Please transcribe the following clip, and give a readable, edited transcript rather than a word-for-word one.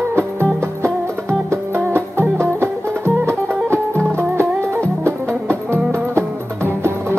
(no speech)